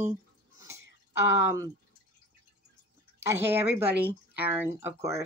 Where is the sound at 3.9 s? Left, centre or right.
Right.